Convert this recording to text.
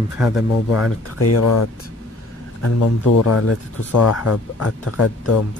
في هذا الموضوع عن التغيرات المنظورة التي تصاحب التقدم.